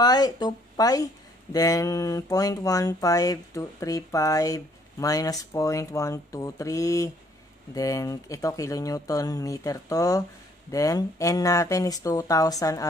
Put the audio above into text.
2 pi, then 0.15235 minus 0.123, then ito kilonewton meter to, then N natin is 2,000.